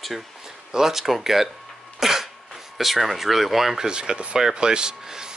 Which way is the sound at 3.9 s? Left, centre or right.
Right.